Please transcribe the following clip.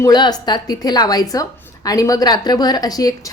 मुळं असतात तिथे लावायचं आणि मग रात्रभर अशी एक.